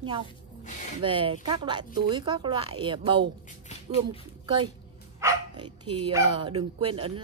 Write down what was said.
Nhau về các loại túi, các loại bầu ươm cây. Đấy, thì đừng quên ấn.